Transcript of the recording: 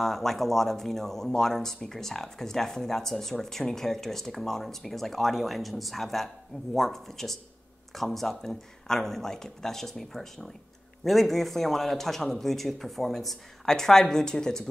like a lot of, you know, modern speakers have, because definitely that's a sort of tuning characteristic of modern speakers. Like Audioengines have that warmth that just comes up, and I don't really like it, but that's just me personally. Really briefly, I wanted to touch on the Bluetooth performance. I tried Bluetooth. It's